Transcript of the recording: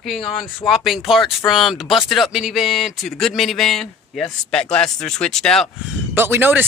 Working on swapping parts from the busted up minivan to the good minivan. Yes, back glasses are switched out. But we noticed